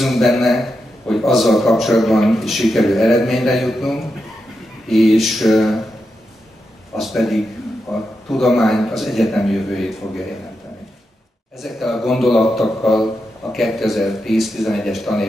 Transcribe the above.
Benne, hogy azzal kapcsolatban is sikerül eredményre jutnunk, és az pedig a tudomány, az egyetem jövőjét fogja jelenteni. Ezekkel a gondolatokkal a 2010-11-es tanév.